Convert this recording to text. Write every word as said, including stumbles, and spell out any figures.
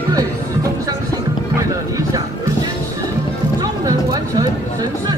队始终相信，为了理想而坚持，终能完成神圣。